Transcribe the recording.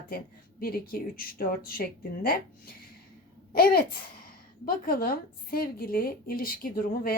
1, 2, 3, 4 şeklinde. Evet, bakalım sevgili ilişki durumu veya